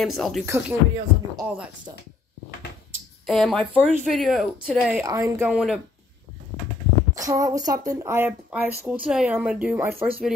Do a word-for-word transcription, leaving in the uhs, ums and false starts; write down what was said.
I'll do cooking videos, I'll do all that stuff. And my first video today, I'm going to come up with something. I have I have school today, and I'm going to do my first video.